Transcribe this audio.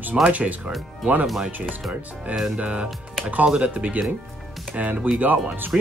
Which is my chase card, one of my chase cards, and I called it at the beginning, and we got one.